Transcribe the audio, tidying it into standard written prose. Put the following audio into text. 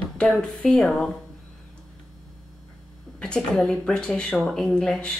Don't feel particularly British or English.